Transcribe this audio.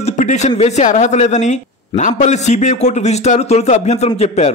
Petition వేసే అర్హత లేదని నాంపల్లి CBI court registrar తొలుత అభ్యంతరం చెప్పారు.